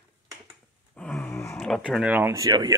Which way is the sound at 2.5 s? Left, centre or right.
Right.